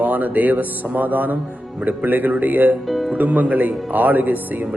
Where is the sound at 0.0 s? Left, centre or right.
Right.